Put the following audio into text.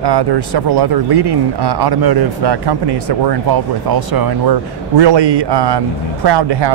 There's several other leading automotive companies that we're involved with also, and we're really proud to have